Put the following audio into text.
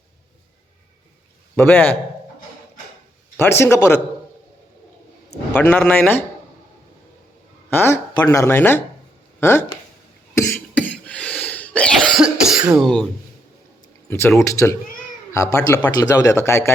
बब्या, फाडशील का परत? पडणार नाही ना? हां, पडणार नाही ना? हां, चल उठ, चल. हा, फाटलं फाटलं, जाऊ दे आता. काय काय.